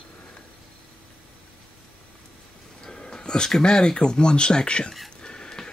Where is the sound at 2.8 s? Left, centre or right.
Centre.